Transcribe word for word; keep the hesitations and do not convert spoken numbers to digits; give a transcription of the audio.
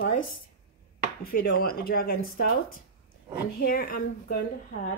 Choice if you don't want the Dragon Stout. And here I'm going to add.